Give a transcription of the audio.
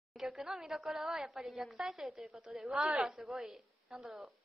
曲の見どころはやっぱり逆再生ということで、動きがすごい、なんだろう。